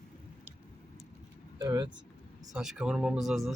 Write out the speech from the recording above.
Evet. Saç kavurmamız hazır.